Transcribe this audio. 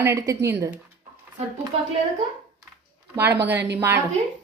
ನಡಿತೈತಿ ನಿಂದು. ಸ್ವಲ್ಪ ಉಪ್ಪು ಹಾಕ್ಲಿ ಅದಕ್ಕೆ? ಮಾಡ ಮಗನ, ನೀ ಮಾಡು. ಹಾಕ್ಲಿ?